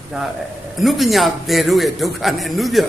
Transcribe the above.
ဒါ အနုပညာသည်တို့ရဲ့ဒုက္ခနဲ့ အနုပညာ